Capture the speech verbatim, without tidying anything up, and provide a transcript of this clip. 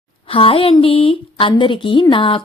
Hi అండి అందరికీ నా.